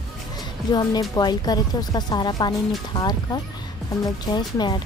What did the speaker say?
जो हमने बॉईल करे थे उसका सारा पानी निथार कर हम लोग जो है इसमें ऐड।